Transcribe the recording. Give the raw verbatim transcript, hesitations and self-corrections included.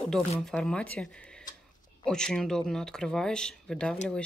Удобном формате. Очень удобно открываешь, выдавливаешь.